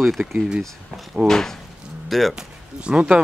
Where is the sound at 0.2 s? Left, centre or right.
Right.